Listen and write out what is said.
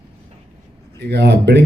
ಈಗ ಬೆಳಿಗ್ಗೆ.